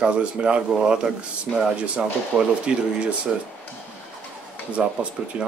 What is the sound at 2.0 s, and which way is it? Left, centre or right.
Speech, centre.